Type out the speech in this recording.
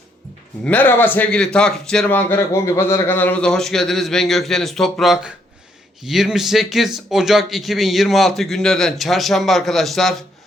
Merhaba sevgili takipçilerim, Ankara Kombi Pazarı kanalımıza hoş geldiniz. Ben Gökdeniz Toprak. 28 Ocak 2026 günlerden çarşamba arkadaşlar.